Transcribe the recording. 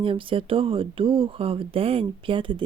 Святого Духа в день.